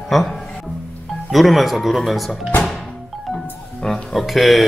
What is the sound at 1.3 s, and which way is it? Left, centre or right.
Speech, centre.